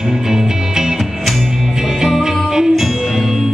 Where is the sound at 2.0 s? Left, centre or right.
Centre.